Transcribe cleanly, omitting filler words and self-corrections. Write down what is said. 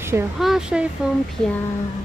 雪花随风飘。